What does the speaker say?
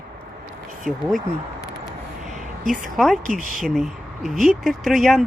Сьогодні із Харківщини вітер троянд.